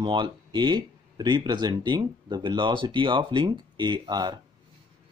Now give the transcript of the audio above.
Small a representing the velocity of link AR.